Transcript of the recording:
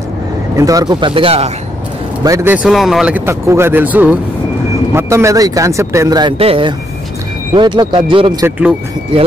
ఇంతవరకు పెద్దగా బయట దేశంలో ఉన్న వాళ్ళకి తక్కువగా తెలుసు. మొత్తం మీద ఈ కాన్సెప్ట్ ఏంద్రా అంటే, కువైట్లో ఖర్జూరం చెట్లు ఎలా